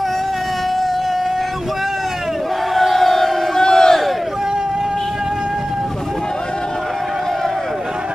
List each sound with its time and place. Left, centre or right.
2.7 s crowd: centre